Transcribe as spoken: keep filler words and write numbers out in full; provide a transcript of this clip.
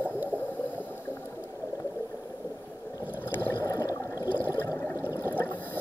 (no speech)